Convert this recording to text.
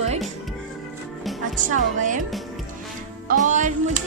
अच्छा होगा ये। और मुझे।